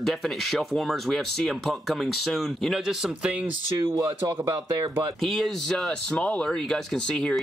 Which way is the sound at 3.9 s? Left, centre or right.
Right.